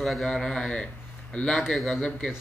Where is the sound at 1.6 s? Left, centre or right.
Centre.